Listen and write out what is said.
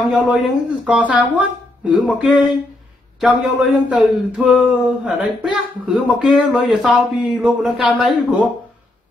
ង់យកលុយហ្នឹងកសាងវត្តរឿងមកគេ ចង់យកលុយហ្នឹងទៅធ្វើអីព្រះរឿងមកគេ លុយដែលសល់ពីលោកបណ្ឌិតកែមឡី ពីព្រោះ។